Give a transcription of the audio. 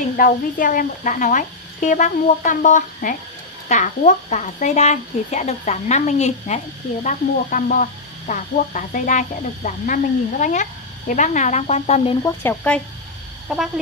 Đầu video em đã nói, khi bác mua cam bo đấy, cả guốc cả dây đai thì sẽ được giảm 50.000. Đấy, khi bác mua cam bo cả guốc cả dây đai sẽ được giảm 50.000 các bác nhé. Thì bác nào đang quan tâm đến guốc trèo cây, các bác.